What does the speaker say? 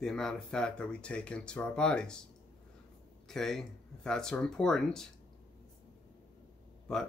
the amount of fat that we take into our bodies. Okay, fats are important, but